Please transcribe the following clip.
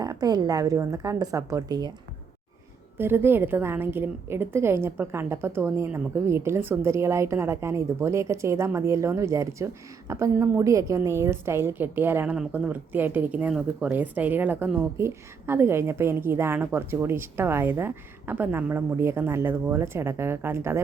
അപ്പോൾ എല്ലാവരും ഒന്ന് കണ്ട് സപ്പോർട്ട് ചെയ്യുക. വെറുതെ എടുത്തതാണെങ്കിലും എടുത്തു കഴിഞ്ഞപ്പോൾ കണ്ടപ്പോൾ തോന്നി നമുക്ക് വീട്ടിലും സുന്ദരികളായിട്ട് നടക്കാൻ ഇതുപോലെയൊക്കെ ചെയ്താൽ മതിയല്ലോ എന്ന് വിചാരിച്ചു. അപ്പം ഇന്ന് മുടിയൊക്കെ ഒന്ന് ഏത് സ്റ്റൈലിൽ കെട്ടിയാലാണ് നമുക്കൊന്ന് വൃത്തിയായിട്ടിരിക്കുന്നത് നോക്കി കുറേ സ്റ്റൈലുകളൊക്കെ നോക്കി. അത് കഴിഞ്ഞപ്പോൾ എനിക്ക് ഇതാണ് കുറച്ചുകൂടി ഇഷ്ടമായത്. അപ്പം നമ്മൾ മുടിയൊക്കെ നല്ലതുപോലെ ചെടക്കൊക്കെ കളഞ്ഞിട്ട്.